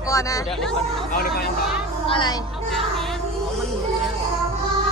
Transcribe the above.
ก่อนนะ เอาเลยไป อะไร